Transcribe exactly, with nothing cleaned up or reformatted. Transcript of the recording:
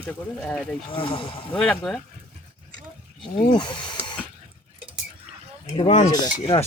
করে হ্যাঁ, এটা স্টিল ধরে রাখবে। উফ, অনির্বাণ, সেরা।